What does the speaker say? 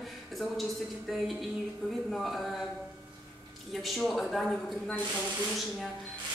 За участю дітей і, відповідно, якщо дані кримінальні правопорушення.